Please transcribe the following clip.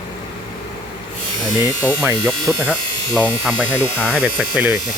อันนี้โต๊ะใหม่ยกชุดนะครับ ลองทำไปให้ลูกค้าให้เบ็ดเสร็จไปเลยนะครับ